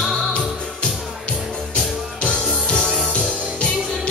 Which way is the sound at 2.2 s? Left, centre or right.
Left.